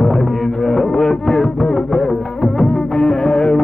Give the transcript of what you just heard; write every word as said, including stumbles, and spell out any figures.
(no speech)